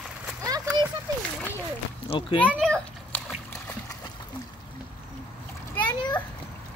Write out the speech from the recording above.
I want to show you something weird. Okay. Daniel. Daniel.